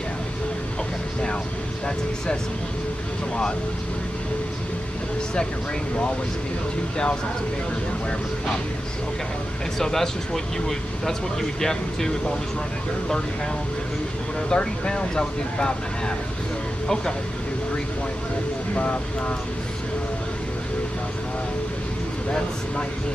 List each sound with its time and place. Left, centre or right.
9.8 s speech: centre
14.5 s speech: left
16.8 s speech: centre
18.8 s speech: left